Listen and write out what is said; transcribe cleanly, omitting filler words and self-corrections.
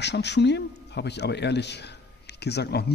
Handschuh nehmen, habe ich aber ehrlich gesagt noch nie.